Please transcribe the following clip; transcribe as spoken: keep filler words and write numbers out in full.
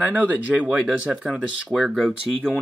I know that Jay White does have kind of this square goatee going